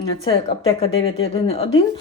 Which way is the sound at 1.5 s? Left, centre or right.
Centre.